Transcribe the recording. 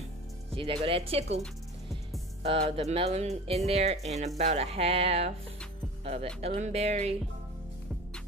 See, there go that tickle. The melon in there and about a half of the elderberry.